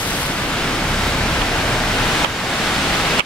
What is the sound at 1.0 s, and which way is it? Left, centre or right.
Pink noise, centre.